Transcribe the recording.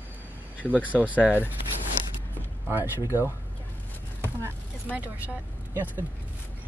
She looks so sad. All right, should we go? Yeah. Is my door shut? Yeah, it's good.